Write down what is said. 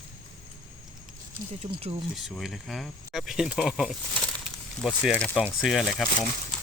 มันจะจุ่ม สวยๆเลยครับ ครับพี่น้อง บ่เชื่อก็ต้องเชื่อแหละครับผม